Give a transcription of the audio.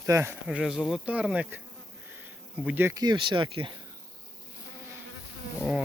Це вже золотарник, будяки всякі. О.